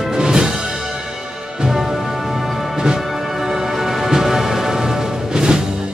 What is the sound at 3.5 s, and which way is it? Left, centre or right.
Music, centre.